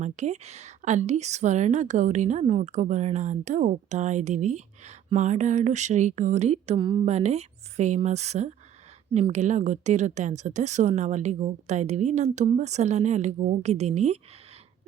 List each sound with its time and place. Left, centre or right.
0.0 s a woman's voice: right